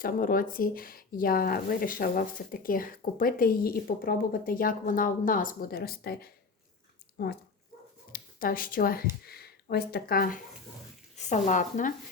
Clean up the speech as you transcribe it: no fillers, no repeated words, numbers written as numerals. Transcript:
Цьому році я вирішила все-таки купити її і попробувати, як вона у нас буде рости. Ось. Так що ось така салатна.